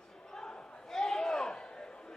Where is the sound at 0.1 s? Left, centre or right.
Centre.